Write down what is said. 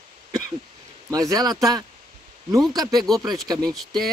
Mas ela tá, nunca pegou praticamente